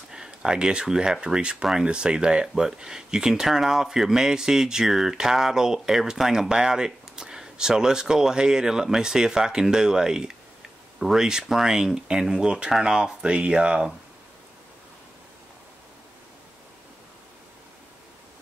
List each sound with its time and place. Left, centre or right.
0.1 s speech: centre